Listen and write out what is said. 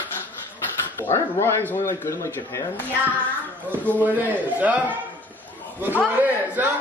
Aren't raw eggs only like good in like Japan? Yeah. Look who it is, huh? Look who it is, huh?